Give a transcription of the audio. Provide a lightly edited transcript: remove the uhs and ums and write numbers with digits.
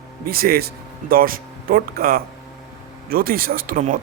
বিশেষ 10 টোটকা জ্যোতিষশাস্ত্র মতে।